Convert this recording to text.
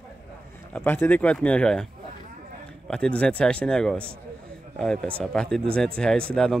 A partir de quanto, minha joia? A partir de R$ 200 tem negócio. Aí, pessoal, a partir de R$ 200 cidadão.